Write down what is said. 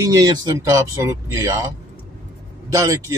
I nie jestem to absolutnie ja. Daleki.